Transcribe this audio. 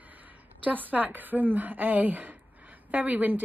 Just back from a very windy